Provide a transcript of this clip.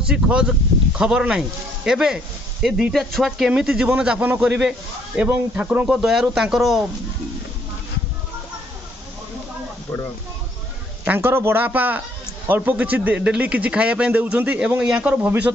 ଖୋଜ ଖବର ନାହିଁ। ଏବେ ଏ ଦୁଇଟା ଛୁଆ କେମିତି ଜୀବନ ଯାପନ କରିବେ ଏବଂ ଠାକୁରଙ୍କ ଦୟାରୁ ତାଙ୍କର ବଡ଼ବାପା ଅଳ୍ପ କିଛି ଡେଲି କିଛି ଖାଇବା ପାଇଁ ଦେଉଛନ୍ତି ଏବଂ ୟାଙ୍କର ଭବିଷ୍ୟତ।